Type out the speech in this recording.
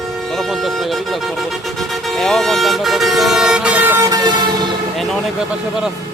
ধরো 50 মেগাপিক্সেল সর্বোচ্চ। এও 50 মেগাপিক্সেল 100%। এনে অনেক ব্যাপার স্যাপার আছে।